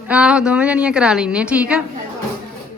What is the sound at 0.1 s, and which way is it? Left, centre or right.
A woman's voice, centre.